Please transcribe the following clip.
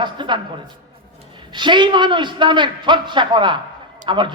শাস্তি দান করেছে। সেই ঈমান ও ইসলামের চর্চা করা আমার।